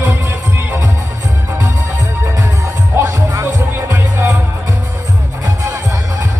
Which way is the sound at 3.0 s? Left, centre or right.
Right.